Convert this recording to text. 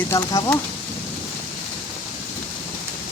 তাল খাবো।